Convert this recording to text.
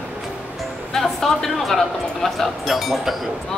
なんか伝わってるのかなと思ってました。いや、全く。